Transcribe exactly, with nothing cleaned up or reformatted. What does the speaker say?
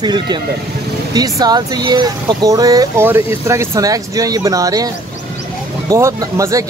Field के अंदर। तीस साल से ये पकोड़े और इस तरह के स्नैक्स जो हैं ये बना रहे हैं, बहुत मज़े।